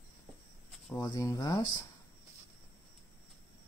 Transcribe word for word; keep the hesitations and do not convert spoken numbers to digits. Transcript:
Cos inverse.